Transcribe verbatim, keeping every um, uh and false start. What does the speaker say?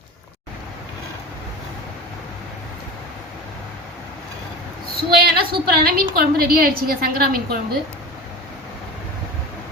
சுவையான சூப்பரான மீன் குழம்பு ரெடி ஆயிடுச்சுங்க. சங்கரா மீன் குழம்பு.